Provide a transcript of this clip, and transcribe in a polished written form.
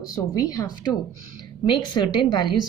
So we have to make certain values.